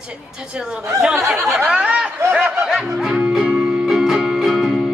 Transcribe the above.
Touch it a little bit. No, I'm kidding.